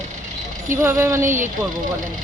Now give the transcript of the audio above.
কিভাবে মানে ইয়ে করব বলেন?